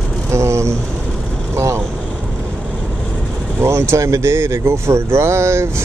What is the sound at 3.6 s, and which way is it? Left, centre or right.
Speech, right.